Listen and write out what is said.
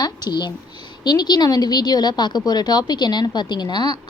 TN. இன்றைக்கி நம்ம இந்த வீடியோவில் பார்க்க போகிற டாபிக் என்னென்னு பார்த்தீங்கன்னா,